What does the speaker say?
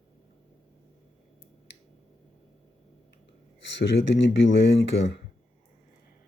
Всередині біленька.